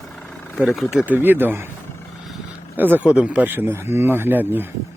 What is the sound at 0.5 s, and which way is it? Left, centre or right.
Speech, centre.